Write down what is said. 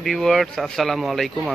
Viewers, আসসালামু আলাইকুম।